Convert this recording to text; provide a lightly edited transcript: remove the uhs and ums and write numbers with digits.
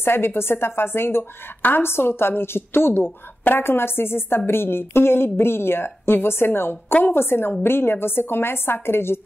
Percebe? Você está fazendo absolutamente tudo para que o narcisista brilhe. E ele brilha e você não. Como você não brilha, você começa a acreditar.